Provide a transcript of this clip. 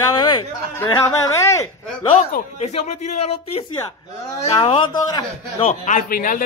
Déjame ver, déjame ver. Loco, ese hombre tiene la noticia. La fotografía. No, al final de